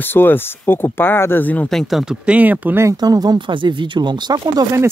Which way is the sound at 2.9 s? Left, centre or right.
Right.